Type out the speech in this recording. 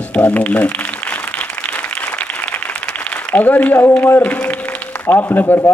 स्थानों में। अगर यह उम्र आपने बर्बाद।